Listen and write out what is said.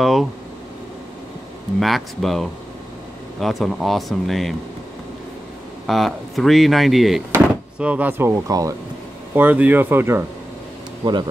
Maxbo. That's an awesome name. $398. So that's what we'll call it. Or the UFO drone. Whatever.